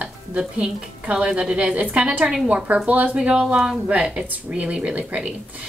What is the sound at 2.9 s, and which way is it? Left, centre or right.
Speech, right.